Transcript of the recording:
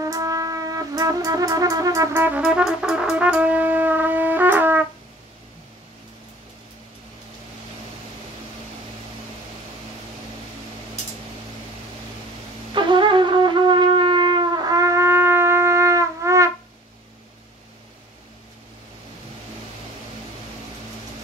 (no speech)